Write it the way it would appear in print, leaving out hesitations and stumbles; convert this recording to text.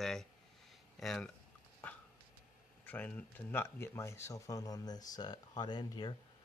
And trying to not get my cell phone on this hot end here.